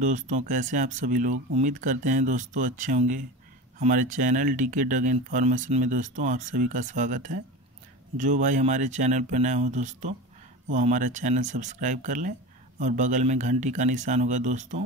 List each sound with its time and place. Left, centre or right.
0.0 s speech: right